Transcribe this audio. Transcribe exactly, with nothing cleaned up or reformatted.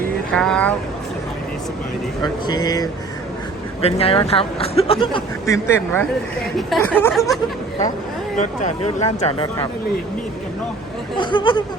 ครับ สบายดีสบายดี โอเค เป็นไงบ้างครับ ตื่นเต้นไหมฮะรถจอดอยู่ลานจอดรถครับ Finally meet กันเนาะ.